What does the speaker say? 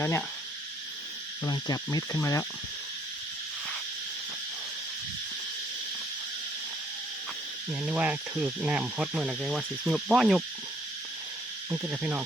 แล้วเนี่ย กำลังจับเม็ดขึ้นมาแล้ว เนี่ยนึกว่าถืกน้ำฮดมื้อนั้น ก็ว่าสิยุบบ่ยุบ มึงจะพี่น้อง